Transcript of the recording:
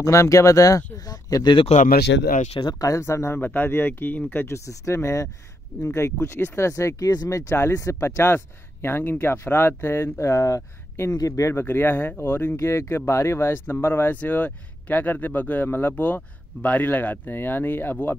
आपका नाम क्या बताया? ये देखो, हमारे शहजाद कासिम साहब ने हमें बता दिया कि इनका जो सिस्टम है, इनका कुछ इस तरह से है कि इसमें 40 से 50 यहाँ इनके अफराद हैं, इनकी भेड़ बकरियाँ हैं और इनके एक बारी wise, number wise क्या करते, मतलब वो बारी लगाते हैं, यानी अब वो।